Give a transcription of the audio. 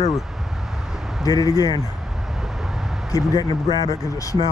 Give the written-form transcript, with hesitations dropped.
River. Did it again. Keep forgetting to grab it because it smells.